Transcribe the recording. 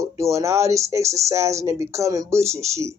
Doing all this exercising and becoming butch and shit.